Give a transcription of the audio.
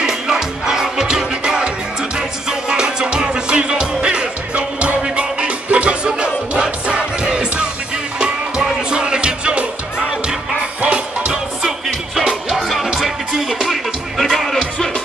Like I'm a kindergarten. Today she's on mine, tomorrow she's on his. Don't worry about me, because you know what time it is. It's time to get mine while you're trying to get yours. I'll get my paws, no silky Joe. Trying to take me to the cleaners, they got a trip.